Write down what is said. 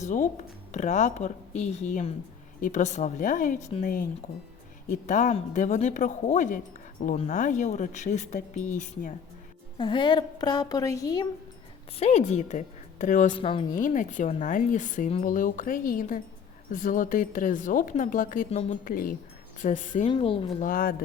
Тризуб, прапор і гімн, і прославляють неньку. І там, де вони проходять, лунає урочиста пісня. Герб, прапор і гімн – це, діти, три основні національні символи України. Золотий тризуб на блакитному тлі – це символ влади.